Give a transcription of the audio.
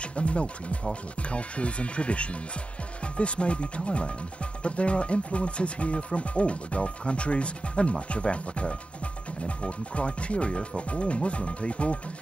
A melting pot of cultures and traditions. This may be Thailand, but there are influences here from all the Gulf countries and much of Africa. An important criteria for all Muslim people.